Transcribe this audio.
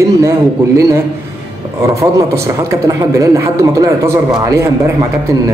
وكلنا رفضنا تصريحات كابتن أحمد بلال لحد ما طلع اعتذر عليها امبارح مع كابتن.